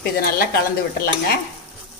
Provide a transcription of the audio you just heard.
இதை நல்லா கலந்து விட்டுடலாங்க.